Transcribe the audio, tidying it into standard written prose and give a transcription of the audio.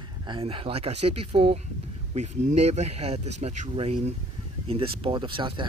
And like I said before, we've never had this much rain in this part of South